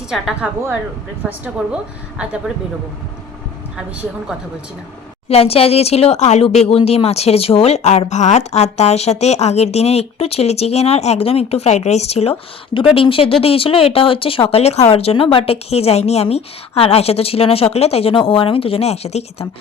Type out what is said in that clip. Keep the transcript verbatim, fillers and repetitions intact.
চাটা খাবো আর ব্রেকফাস্টটা করবো আর তারপরে বেরোবো, আর বেশি এখন কথা বলছি না। লাঞ্চে আজকে ছিল আলু বেগুন দিয়ে মাছের ঝোল আর ভাত, আর তার সাথে আগের দিনের একটু চিলি চিকেন আর একদম একটু ফ্রাইড রাইস ছিল। দুটো ডিম সেদ্ধ দিয়েছিল, এটা হচ্ছে সকালে খাওয়ার জন্য, বাট খেয়ে যাইনি আমি। আর আয়সা তো ছিল না সকালে, তাই জন্য ও আর আমি দুজনে একসাথেই খেতাম।